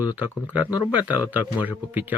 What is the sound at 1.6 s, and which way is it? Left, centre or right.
Speech, right.